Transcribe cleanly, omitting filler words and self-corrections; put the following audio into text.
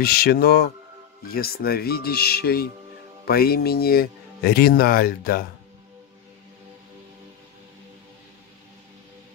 Посвящено ясновидящей по имени Ринальда.